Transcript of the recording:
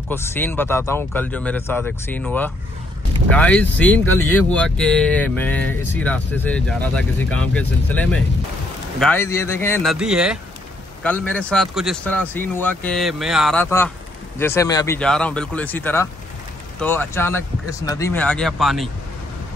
आपको सीन बताता हूँ कल जो मेरे साथ एक सीन हुआ। गाइस सीन कल ये हुआ कि मैं इसी रास्ते से जा रहा था किसी काम के सिलसिले में। गाइस ये देखें नदी है। कल मेरे साथ कुछ इस तरह सीन हुआ कि मैं आ रहा था जैसे मैं अभी जा रहा हूँ बिल्कुल इसी तरह, तो अचानक इस नदी में आ गया पानी।